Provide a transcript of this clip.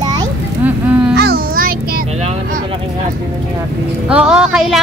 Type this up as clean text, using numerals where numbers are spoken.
I like it. Kailangan ng malaking hati na ni Ate. Oo, kailangan.